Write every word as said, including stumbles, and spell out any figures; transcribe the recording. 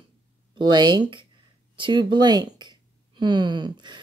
Blank to blank. Hmm.